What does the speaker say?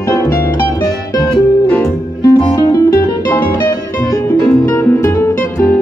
(no speech)